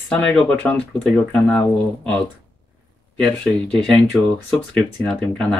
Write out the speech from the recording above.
Samego początku tego kanału, od pierwszych 10 subskrypcji na tym kanale.